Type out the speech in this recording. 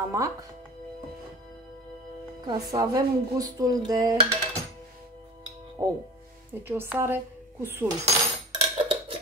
Namac, ca să avem gustul de ou. Deci o sare cu sulf.